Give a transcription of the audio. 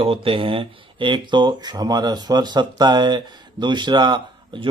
होते हैं। एक तो हमारा स्वर सत्ता है, दूसरा जो।